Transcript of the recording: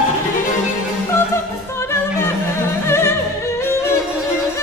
La tempesta del.